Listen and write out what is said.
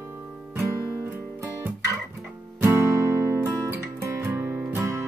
(no speech)